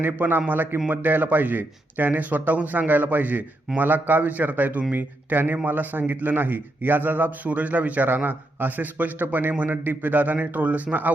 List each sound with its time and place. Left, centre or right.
0.0 s a man's voice: right